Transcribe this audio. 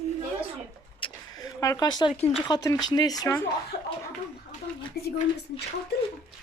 Meyve suyu. Arkadaşlar, ikinci katın içindeyiz şu an. Adam bizi görmesin, çıkartır mı?